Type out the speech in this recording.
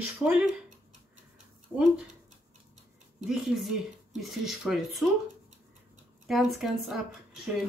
Frischfolie und wickel sie mit Frischfolie zu. Ganz, ganz ab, schön.